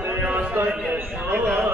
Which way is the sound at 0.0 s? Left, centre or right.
Right.